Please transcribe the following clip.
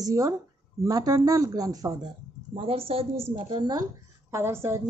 Your maternal grandfather. Mother side means maternal, father side.